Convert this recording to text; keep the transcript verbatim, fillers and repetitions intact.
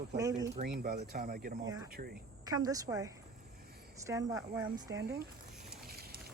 Maybe. Look like they're green by the time I get them off Yeah. the tree. Come this way. Stand by where I'm standing.